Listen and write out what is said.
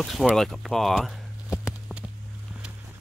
Looks more like a paw.